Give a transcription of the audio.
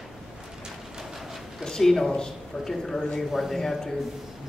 Casinos, particularly where they have to